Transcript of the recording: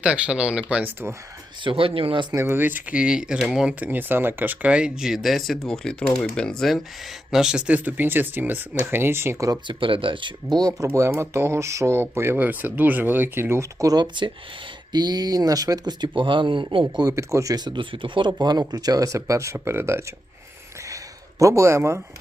Так, шановне панство, сьогодні у нас невеличкий ремонт Nissan Qashqai G10, 2-літровий бензин на шестиступінчастій механічній коробці передач. Була проблема того, що появився дуже великий люфт в коробці, і на швидкості погано, ну, коли підкочуєшся до світофору, погано включалася перша передача. Проблема.